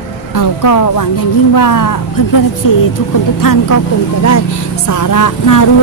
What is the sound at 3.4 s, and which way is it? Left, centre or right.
Speech, left.